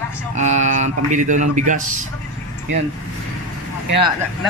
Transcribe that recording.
Pambili daw ng bigas. Yan. Kaya.